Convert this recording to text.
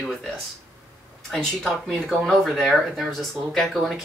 Do with this. And she talked me into going over there, and there was this little gecko in a